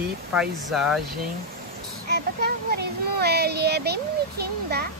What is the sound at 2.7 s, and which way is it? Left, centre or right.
Speech, right.